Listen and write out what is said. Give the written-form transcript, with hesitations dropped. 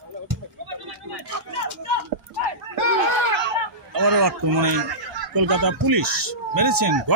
আবারও আক্রমণে কলকাতা পুলিশ মেরেছেন।